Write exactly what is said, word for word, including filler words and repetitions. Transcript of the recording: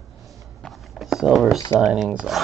Silver signings.